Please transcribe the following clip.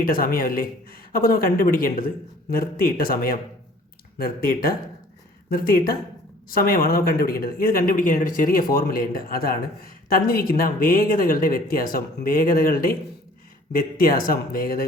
സമയമല്ലേ? അപ്പോൾ നമ്മൾ കണ്ടുപിടിക്കേണ്ടത് നിർത്തിയിട്ട സമയം, നിർത്തിയിട്ട സമയമാണ് നമ്മൾ കണ്ടുപിടിക്കേണ്ടത്. ഇത് കണ്ടുപിടിക്കാനായിട്ട് ഒരു ചെറിയ ഫോർമുലയുണ്ട്. അതാണ് തന്നിരിക്കുന്ന വേഗതകളുടെ വ്യത്യാസം, വേഗതകളുടെ വ്യത്യാസം, വേഗത.